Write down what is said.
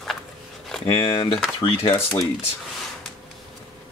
And 3 test leads.